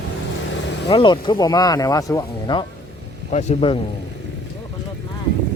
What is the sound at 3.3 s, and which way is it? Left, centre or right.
Speech, left.